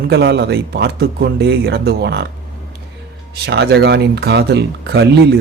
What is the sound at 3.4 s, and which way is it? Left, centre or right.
Speech, right.